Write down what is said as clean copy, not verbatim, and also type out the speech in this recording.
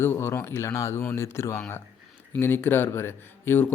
வரும், இல்லைன்னா அதுவும் நிறுத்திடுவாங்க. இங்கே நிற்கிறார் பாரு இவர்.